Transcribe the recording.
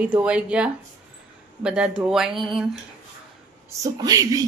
ધોવાઈ ગયા બધા, ધોવાઈ સુકવાઈ બી.